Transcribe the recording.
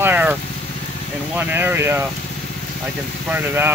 Fire in one area, I can spread it out.